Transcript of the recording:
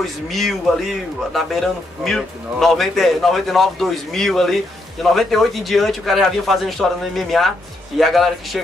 2000 ali, na beirando 99, 2000 ali. De 98 em diante o cara já vinha fazendo história no MMA. E a galera que chega